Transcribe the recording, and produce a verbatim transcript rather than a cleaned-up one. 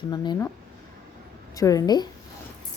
నేను. చూడండి.